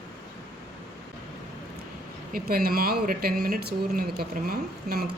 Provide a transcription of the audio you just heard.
இப்போ இந்த மாவு ஒரு 10 மினிட்ஸ் ஊறினதுக்கப்புறமா நமக்கு